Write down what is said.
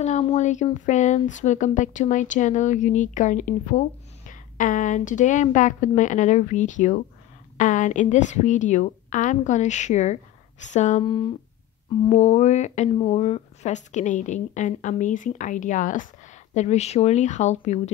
Assalamualaikum friends, welcome back to my channel Unique Garden Info, and today I'm back with my another video, and in this video I'm gonna share some more and more fascinating and amazing ideas that will surely help you to